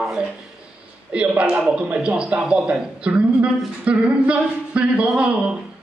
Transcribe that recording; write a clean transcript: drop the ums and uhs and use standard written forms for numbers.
Io ballavo come John Travolta.